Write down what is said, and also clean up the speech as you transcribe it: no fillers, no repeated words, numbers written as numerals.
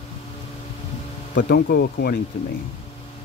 But don't go according to me.